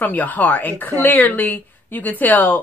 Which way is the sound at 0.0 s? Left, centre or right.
Left.